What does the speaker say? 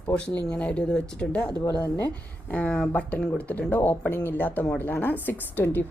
പോർഷനിൽ ഇങ്ങനെ ഒരു ഇത് വെച്ചിട്ടുണ്ട്. അതുപോലെ തന്നെ ബട്ടണും കൊടുത്തിട്ടുണ്ട്. ഓപ്പണിംഗ് ഇല്ലാത്ത മോഡലാണ്. 625.